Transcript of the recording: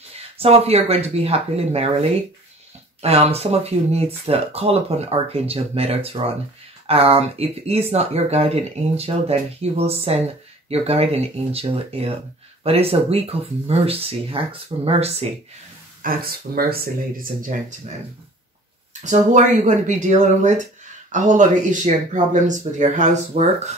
Some of you are going to be happily, merrily. Some of you needs to call upon Archangel Metatron. If he's not your guardian angel, then he will send your guardian angel in. But it's a week of mercy. Ask for mercy. Ask for mercy, ladies and gentlemen. So who are you going to be dealing with? A whole lot of issue and problems with your housework.